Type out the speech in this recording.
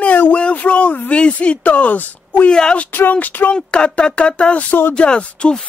Away from visitors. We have strong, strong katakata soldiers to.